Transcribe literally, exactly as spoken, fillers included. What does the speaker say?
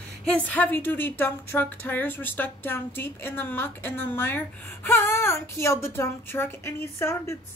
His heavy-duty dump truck tires were stuck down deep in the muck and the mire. Honk, yelled the dump truck, and he sounded